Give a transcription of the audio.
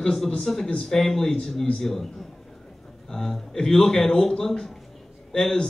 Because the Pacific is family to New Zealand. If you look at Auckland, that is